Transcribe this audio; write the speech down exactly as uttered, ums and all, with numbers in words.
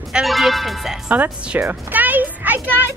I'm gonna be a princess. Oh, that's true. Guys, I got